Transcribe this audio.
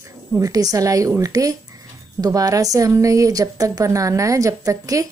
उल्टी सिलाई उल्टी। दोबारा से हमने ये जब तक बनाना है जब तक कि।